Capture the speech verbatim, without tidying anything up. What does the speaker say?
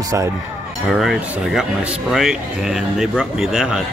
Side. All right, so I got my Sprite and they brought me that.